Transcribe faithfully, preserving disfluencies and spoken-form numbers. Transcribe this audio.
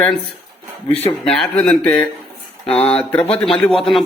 Friends, విషయం matter ఏంటంటే ఆ, తిరుపతి మళ్ళీ పోతున్నాం.